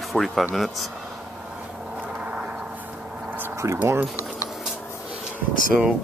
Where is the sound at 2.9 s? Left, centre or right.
Centre.